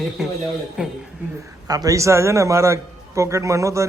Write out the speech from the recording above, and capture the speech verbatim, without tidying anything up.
આ પૈસા છે ને મારા પોકેટમાં નહોતા.